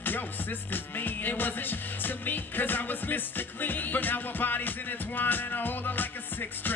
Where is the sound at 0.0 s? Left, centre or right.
Left.